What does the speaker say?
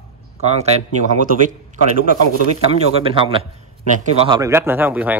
Có anten nhưng mà không có tua vít. Con này đúng là có một cái tua vít cắm vô cái bên hông này. Nè, cái vỏ hộp này rách nè, thấy không, bị hoàng.